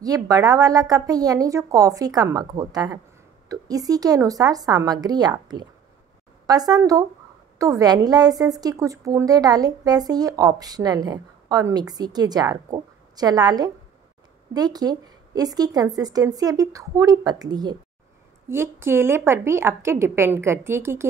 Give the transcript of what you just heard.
ये बड़ा वाला कप है, यानी जो कॉफ़ी का मग होता है, तो इसी के अनुसार सामग्री आप लें। पसंद हो तो वैनिला एसेंस की कुछ बूंदें डालें, वैसे ये ऑप्शनल है। और मिक्सी के जार को चला लें। देखिए इसकी कंसिस्टेंसी अभी थोड़ी पतली है। ये केले पर भी आपके डिपेंड करती है कि